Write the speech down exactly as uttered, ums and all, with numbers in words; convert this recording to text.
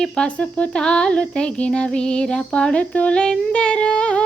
పసుపు తాలు తెగిన వీర పడుతులెందరో.